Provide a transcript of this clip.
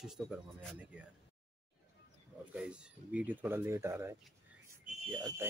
कोशिश तो करूँगा मैं आने की यार। और गाइस वीडियो थोड़ा लेट आ रहा है यार, टाइम।